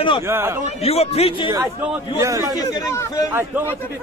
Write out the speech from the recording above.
Not. Yeah. You were preaching. I don't want to You were preaching getting filmed. I don't want to be.